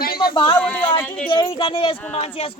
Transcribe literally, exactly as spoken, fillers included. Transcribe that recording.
బాగుంది కాబట్టి దేవుని కన్నా చేసుకుంటాం అని చేసుకుంటాం.